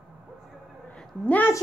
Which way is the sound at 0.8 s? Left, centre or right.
Centre.